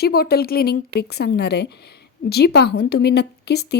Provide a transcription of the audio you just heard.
Bottle cleaning trick सांगणार आहे, जी पाहून तुम्ही नक्कीच ती.